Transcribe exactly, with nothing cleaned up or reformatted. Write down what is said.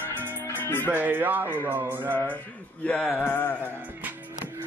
Baby, I'm a loner. Yeah.